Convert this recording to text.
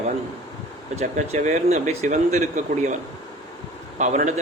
இப்போ சக்கச்சவேர்னு அப்படியே சிவந்து இருக்கக்கூடியவன். அவனிடத்துல.